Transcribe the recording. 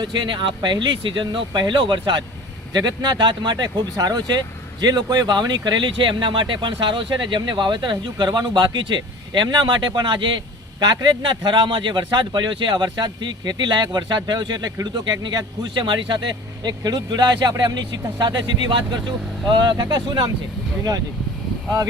છે અને આ પહેલી સિઝનનો પહેલો વરસાદ જગતના તાત માટે ખૂબ સારો છે. જે લોકોએ વાવણી કરેલી છે એમના માટે પણ સારો છે અને જેમને વાવેતર હજુ કરવાનું બાકી છે એમના માટે પણ આજે કાંકરેજના થરામાં જે વરસાદ પડ્યો છે, આ વરસાદથી ખેતીલાયક વરસાદ થયો છે, એટલે ખેડૂતો ક્યાંક ને ક્યાંક ખુશ છે. મારી સાથે એક ખેડૂત જોડાયા છે, આપણે એમની સાથે સીધી વાત કરશું. કાકા, શું નામ છે? વિનાજી.